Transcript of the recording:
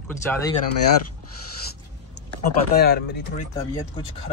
कुछ ज़्यादा ही गर्म है यार। और पता है यार मेरी थोड़ी तबीयत कुछ खराब।